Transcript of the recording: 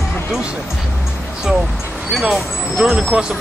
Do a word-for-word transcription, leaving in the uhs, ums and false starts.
Producing. So, you know, during the course of